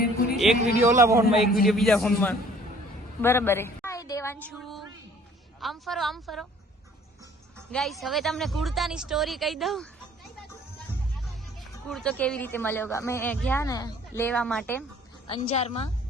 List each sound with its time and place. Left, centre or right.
0.0 s music: left
0.9 s a man's voice: centre
1.5 s a woman's voice: centre
7.7 s speech: centre
11.3 s speech: centre
15.3 s a woman's voice: left